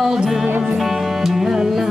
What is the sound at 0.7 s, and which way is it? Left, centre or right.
Music, centre.